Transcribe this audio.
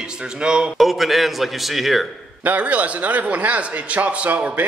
There's no open ends like you see here. Now I realize that not everyone has a chop saw or band.